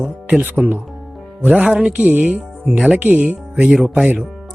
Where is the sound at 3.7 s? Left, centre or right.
Centre.